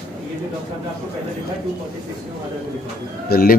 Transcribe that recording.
ये जो डॉक्टर साहब ने आपको पहले लिखा है 246 में वहाँ जाके लिखा। The